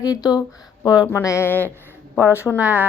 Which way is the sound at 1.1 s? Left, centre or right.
Left.